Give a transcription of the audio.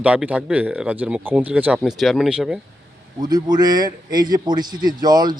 দাবি থাকবে রাজ্যের মুখ্যমন্ত্রীর কাছে আপনি চেয়ারম্যান হিসেবে? উদয়পুরের এই যে পরিস্থিতি, জল।